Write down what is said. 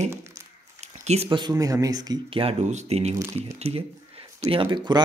किस पशु में हमें इसकी क्या डोज देनी होती है, ठीक है। तो यहाँ पे खुराक।